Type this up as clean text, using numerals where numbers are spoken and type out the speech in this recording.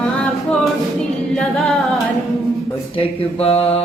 കൊണ്ടില്ലതാനും. ഒറ്റയ്ക്ക്.